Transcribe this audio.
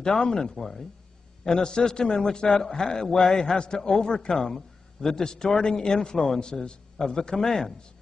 Dominant way, and a system in which that way has to overcome the distorting influences of the commands.